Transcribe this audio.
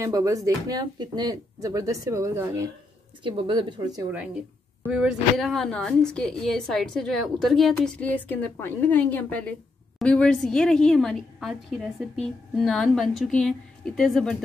Bubbles देख लें आप, कितने ज़बरदस्त से बबल्स आ गए हैं। इसके बबल्स अभी थोड़े से और आएंगे। व्यूअर्स ये रहा नान, इसके ये साइड से जो है उतर गया, तो इसलिए इसके अंदर पानी लगाएंगे हम पहले। व्यूअर्स ये रही हमारी आज की रेसिपी, नान बन चुके हैं इतने ज़बरदस्त।